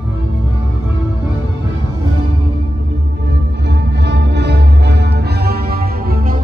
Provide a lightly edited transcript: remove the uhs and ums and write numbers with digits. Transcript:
(no speech)